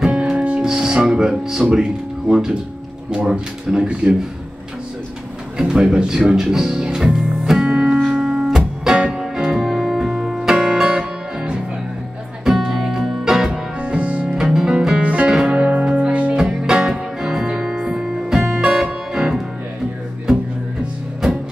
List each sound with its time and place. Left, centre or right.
0.1 s music: right
0.7 s music: centre
0.9 s speech: centre
5.6 s speech: centre
7.6 s music: right
8.5 s music: centre
13.7 s music: right
14.3 s music: centre
16.3 s music: centre